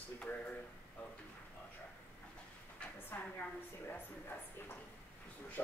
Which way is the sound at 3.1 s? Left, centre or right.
Left.